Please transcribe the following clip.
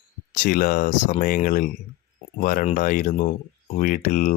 ചില സമയങ്ങളിൽ വരണ്ടായിരുന്നു വീട്ടിൽ.